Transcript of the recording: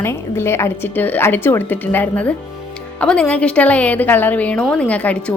ഇതിൽ അടിച്ചു കൊടുത്തിട്ടുണ്ടായിരുന്നത്. അപ്പോൾ നിങ്ങൾക്ക് ഇഷ്ടമുള്ള ഏത് കളർ വേണോ നിങ്ങൾക്ക് അടിച്ചു.